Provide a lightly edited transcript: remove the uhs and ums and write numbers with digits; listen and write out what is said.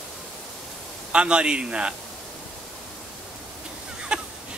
I'm not eating that.